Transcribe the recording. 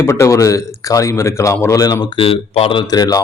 ஒரு காரியம் இருக்கலாம். ஒருவேளை நமக்கு பாடல் தெரியலாம்.